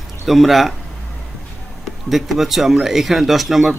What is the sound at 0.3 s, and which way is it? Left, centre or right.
Speech, centre.